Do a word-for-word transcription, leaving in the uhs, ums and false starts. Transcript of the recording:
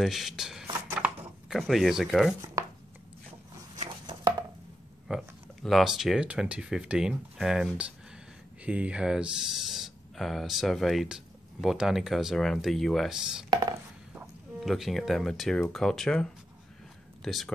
A couple of years ago, well, last year, twenty fifteen, and he has uh, surveyed botanicas around the U S, looking at their material culture, describing